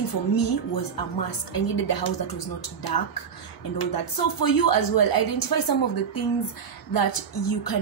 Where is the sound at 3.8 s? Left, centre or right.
Left.